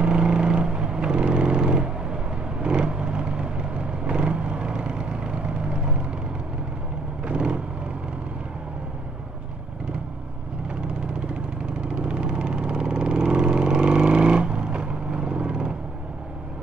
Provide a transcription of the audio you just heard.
(no speech)